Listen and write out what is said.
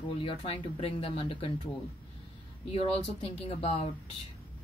You're trying to bring them under control. You're also thinking about